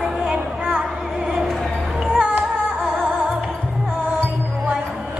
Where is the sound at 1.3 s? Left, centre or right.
Centre.